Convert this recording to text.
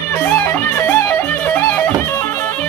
(no speech)